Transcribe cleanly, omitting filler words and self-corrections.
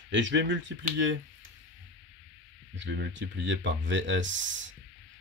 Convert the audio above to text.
Et je vais multiplier par VS.